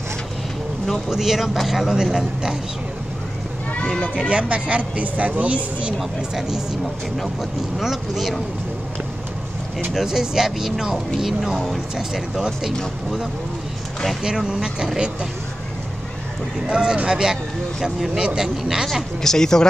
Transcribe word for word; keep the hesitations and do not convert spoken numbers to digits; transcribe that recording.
No pudieron bajarlo del altar. Que lo querían bajar pesadísimo, pesadísimo, que no podí, no lo pudieron. Entonces ya vino, vino el sacerdote y no pudo. Trajeron una carreta, porque entonces no había camionetas ni nada. Que se hizo.